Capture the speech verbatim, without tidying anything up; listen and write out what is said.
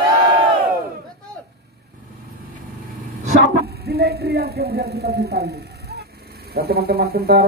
Siapa di negeri yang kemudian kita cintai. Dan teman-teman tentara.